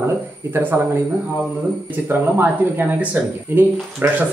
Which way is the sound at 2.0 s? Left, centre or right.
Right.